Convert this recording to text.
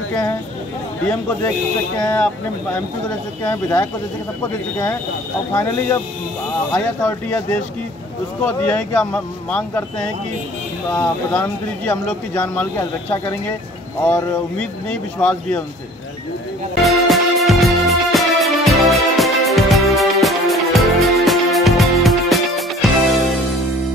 चुके हैं, डीएम को दे चुके हैं, अपने एमपी को दे चुके हैं, विधायक को दे चुके हैं, सबको दे चुके हैं। और फाइनली जब हाई अथॉरिटी है देश की, उसको दिया है कि हम मांग करते हैं कि प्रधानमंत्री जी हम लोग की जान माल की रक्षा करेंगे और उम्मीद नहीं विश्वास भी है उनसे।